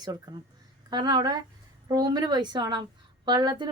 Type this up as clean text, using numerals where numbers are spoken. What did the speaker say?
കൊടുക്കണം. കാരണം അവിടെ റൂമിന് പൈസ വേണം, വെള്ളത്തിന്.